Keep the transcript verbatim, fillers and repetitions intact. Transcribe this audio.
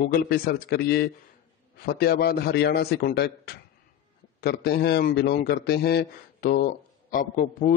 Google पे search करिए, फतेहाबाद हरियाणा से कांटेक्ट करते हैं, हम बिलोंग करते हैं, तो आपको पूरी।